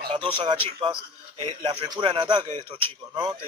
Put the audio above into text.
Empató Sacachispas, la frescura en ataque de estos chicos, ¿no?